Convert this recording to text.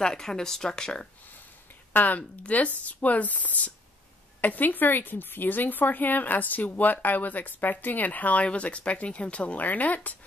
That kind of structure. This was, I think, very confusing for him as to what I was expecting and how I was expecting him to learn it.